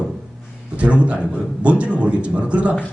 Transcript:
되는 것도 아니고요. 뭔지는 모르겠지만 그러나.